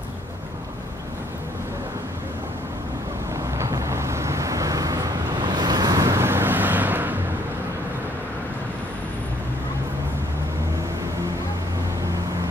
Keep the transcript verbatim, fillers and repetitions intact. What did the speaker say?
(no speech)